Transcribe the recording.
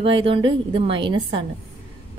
ആയതുകൊണ്ട് ഇത് മൈനസ് ആണ്.